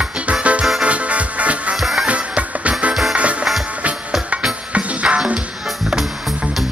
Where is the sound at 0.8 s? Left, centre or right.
Right.